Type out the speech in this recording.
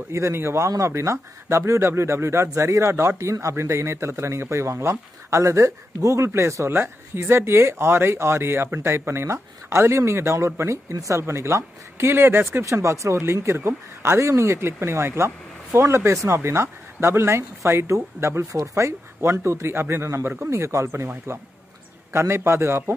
இதை நீங்கள் வாங்கணும் அப்படின்னா www.zarira.in அப்படின்ற இணையதளத்தில் நீங்கள் போய் வாங்கலாம். அல்லது கூகுள் பிளே ஸ்டோரில் ZARIRA அப்படின்னு டைப் பண்ணிங்கன்னா அதுலேயும் நீங்கள் டவுன்லோட் பண்ணி இன்ஸ்டால் பண்ணிக்கலாம். கீழே டெஸ்கிரிப்ஷன் பாக்ஸில் ஒரு லிங்க் இருக்கும், அதையும் நீங்கள் கிளிக் பண்ணி வாங்கிக்கலாம். ஃபோனில் பேசணும் அப்படின்னா 9952445123 அப்படின்ற நம்பருக்கும் நீங்கள் கால் பண்ணி வாங்கிக்கலாம். கண்ணை பாதுகாப்போம்.